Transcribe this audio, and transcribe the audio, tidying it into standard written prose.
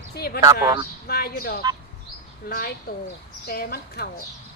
ซี่เพิ่น ครับผม ว่าอยู่ดอกหลายโตแต่มันเข้า